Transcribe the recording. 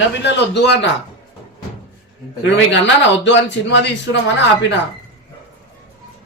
పిల్లలు వద్దు అన్న. ఇప్పుడు మీకు అన్నా వద్దు అని సినిమా తీస్తున్నామని ఆపినా.